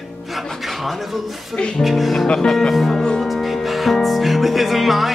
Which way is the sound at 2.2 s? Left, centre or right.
Centre.